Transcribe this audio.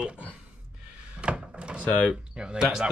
So that's